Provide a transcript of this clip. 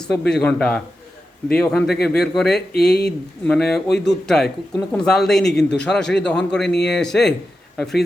24 ঘন্টা দিয়ে ওখান থেকে বের করে এই মানে ওই দুধটায় কোনো কোনো জাল দেয়নি, কিন্তু সরাসরি দহন করে নিয়ে এসে ফ্রিজ।